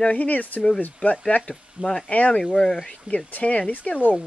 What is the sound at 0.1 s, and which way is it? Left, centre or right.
Speech, left.